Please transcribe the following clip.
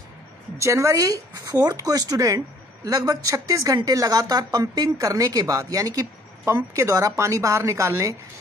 जनवरी 4 को स्टूडेंट लगभग 36 घंटे लगातार पंपिंग करने के बाद, यानी कि पंप के द्वारा पानी बाहर निकालने।